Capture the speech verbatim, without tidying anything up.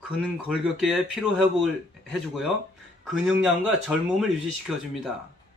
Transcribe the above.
근골격계의 피로 회복을 해주고요. 근육량과 젊음을 유지시켜줍니다.